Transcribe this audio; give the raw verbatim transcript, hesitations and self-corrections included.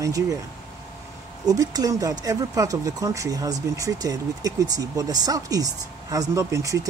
Nigeria. Obi claimed that every part of the country has been treated with equity, but the Southeast has not been treated.